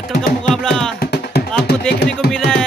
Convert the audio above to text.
का मुकाबला आपको देखने को मिल रहा है।